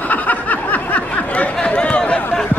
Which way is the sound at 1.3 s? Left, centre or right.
Left.